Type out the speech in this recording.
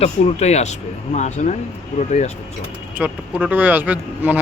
পুরোটাই আসবে, এখনো আসে নাই, পুরোটাই আসবে চট। চট পুরোটুকুই আসবে মনে হয়।